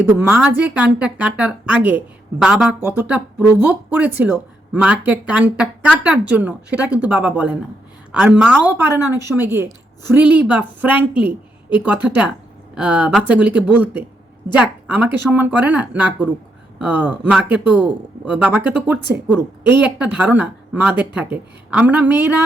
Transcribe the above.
কিন্তু মা যে কানটা কাটার আগে বাবা কতটা প্রভোক করেছিল মাকে কানটা কাটার জন্য, সেটা কিন্তু বাবা বলে না। আর মাও পারে না অনেক সময় গিয়ে ফ্রিলি বা ফ্র্যাঙ্কলি এই কথাটা বাচ্চাগুলিকে বলতে। যাক, আমাকে সম্মান করে না, না করুক, মাকে তো বাবাকে তো করছে, করুক, এই একটা ধারণা মাদের থাকে। আমরা মেয়েরা।